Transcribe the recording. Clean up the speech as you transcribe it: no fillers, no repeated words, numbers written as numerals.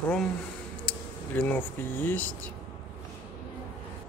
Lenovo есть.